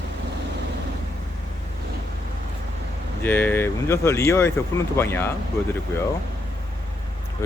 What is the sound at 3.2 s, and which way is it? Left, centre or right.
Speech, centre.